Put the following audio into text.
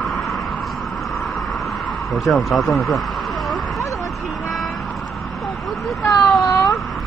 等一下，我查证一下。他怎么骑吗？我不知道哦。